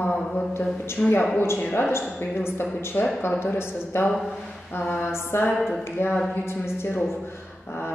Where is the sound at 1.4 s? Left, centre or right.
Left.